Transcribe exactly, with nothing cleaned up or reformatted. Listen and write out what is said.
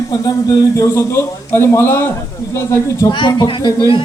पंधरा मिनिटं तरी देव होतो आणि मला तुझ्यासारखी छप्पन भक्त आहेत रे.